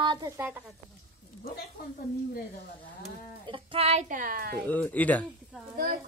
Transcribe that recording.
ଏଇଟା।